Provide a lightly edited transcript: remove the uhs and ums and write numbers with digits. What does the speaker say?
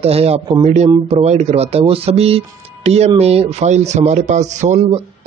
है, आपको medium provide करवाता है, वो सभी TMA files हमारे पास सोल्व।